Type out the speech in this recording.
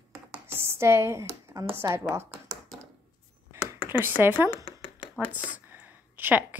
Stay on the sidewalk. Did I save him? Let's check.